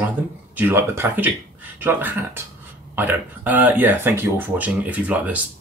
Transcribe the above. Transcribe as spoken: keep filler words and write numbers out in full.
Them? Do you like the packaging? Do you like the hat? I don't. Uh, yeah, thank you all for watching. If you've liked this,